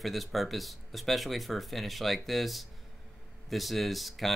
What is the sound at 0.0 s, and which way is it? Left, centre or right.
Speech, centre.